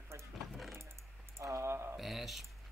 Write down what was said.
French cuisine. Bash.